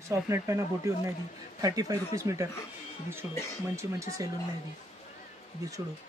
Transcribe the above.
Soft net పైన బూటీ ఉన్నాయి. ఇది 35 రూపీస్ మీటర్. ఇది చూడు, మంచి మంచి సేల్ ఉన్నాయి. ఇది చూడు.